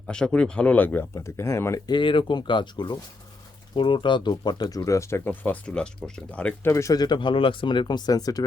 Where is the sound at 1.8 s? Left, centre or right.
Left.